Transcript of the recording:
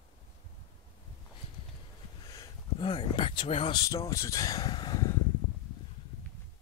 Right, back to where I started.